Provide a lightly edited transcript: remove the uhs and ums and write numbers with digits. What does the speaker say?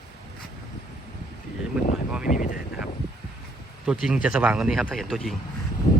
สีมืดหน่อยเพราะไม่มีแดดนะครับ ตัวจริงจะสว่างกว่านี้ครับ ถ้าเห็นตัวจริง